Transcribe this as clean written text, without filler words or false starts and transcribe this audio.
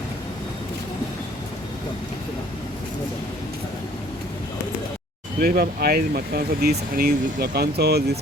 सुरेश बाब, आयज मतदानाचो दीस आनी लोकांचो.